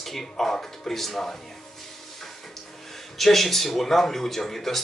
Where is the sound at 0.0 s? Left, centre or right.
Centre.